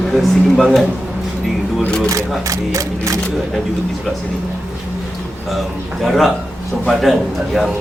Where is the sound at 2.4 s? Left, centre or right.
Right.